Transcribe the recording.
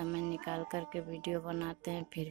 समय निकाल करके वीडियो बनाते हैं फिर।